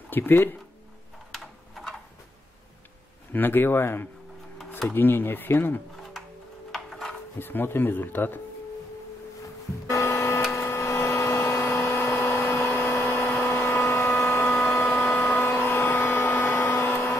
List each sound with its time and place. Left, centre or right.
0.1 s speech: left
3.3 s speech: left
6.7 s wood: centre
7.3 s speech: left
9.8 s printer: left
10.5 s a sound: left